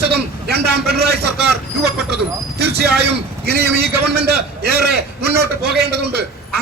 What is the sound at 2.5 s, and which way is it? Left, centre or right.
A man's voice, right.